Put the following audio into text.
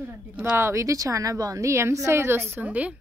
Wow, ఇది చాలా బాగుంది. ఎం సైజ్ వస్తుంది.